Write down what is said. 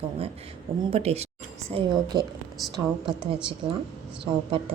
ரொம்ப டேஸ்ட். சரி, okay, stove பற்ற வச்சுக்கலாம். ஸ்டவ் பற்ற.